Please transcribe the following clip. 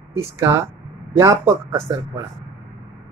इसका व्यापक असर पड़ा।